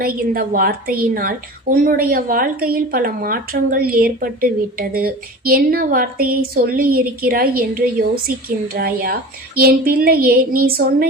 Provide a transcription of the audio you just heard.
இந்த வார்த்தையினால் உன்னுடைய வாழ்க்கையில் பல மாற்றங்கள் ஏற்பட்டு விட்டது. என்ன வார்த்தையை சொல்லி இருக்கிறாய் என்று யோசிக்கின்றாயா? என் பிள்ளையே, நீ சொன்ன